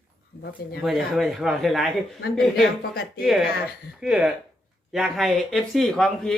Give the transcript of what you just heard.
บ่เป็นหยัง บ่อยาก ค่ะ บ่อยากเว้าหลายๆ มันเป็นเรื่องปกติค่ะ คืออยากให้ FC ของพี่